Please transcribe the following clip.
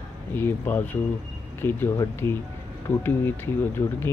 ये बाजू की जो हड्डी टूटी हुई थी वो जुड़ गई।